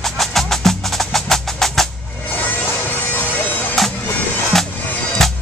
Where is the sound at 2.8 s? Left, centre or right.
Left.